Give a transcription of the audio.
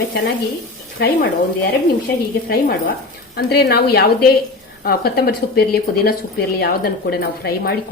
ಚೆನ್ನಾಗಿ ಫ್ರೈ ಮಾಡುವ, ಒಂದು 2 ನಿಮಿಷ ಹೀಗೆ ಫ್ರೈ ಮಾಡುವ. ಅಂದರೆ ನಾವು ಯಾವುದೇ ಕೊತ್ತಂಬರಿ ಸೊಪ್ಪಿರಲಿ, ಪುದೀನ ಸೊಪ್ಪಿರಲಿ, ಯಾವುದನ್ನು ಕೂಡ ನಾವು ಫ್ರೈ ಮಾಡಿ.